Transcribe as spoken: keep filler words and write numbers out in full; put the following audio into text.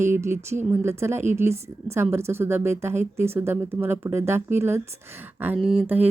इडलीची. म्हटलं चला, इडली सांबारचं सुद्धा बेत आहे, ते सुद्धा मी तुम्हाला पुढे दाखवीलच. आणि आता हे.